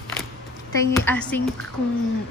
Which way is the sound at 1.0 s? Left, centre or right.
Centre.